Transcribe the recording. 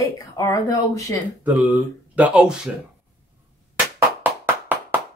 Lake or the ocean? The ocean.